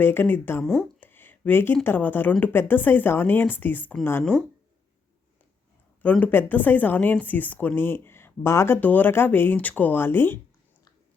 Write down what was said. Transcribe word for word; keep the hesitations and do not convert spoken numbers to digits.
వేగనిద్దాము. వేగిన తర్వాత రెండు పెద్ద సైజు ఆనియన్స్ తీసుకున్నాను. రెండు పెద్ద సైజు ఆనియన్స్ తీసుకొని బాగా దోరగా వేయించుకోవాలి.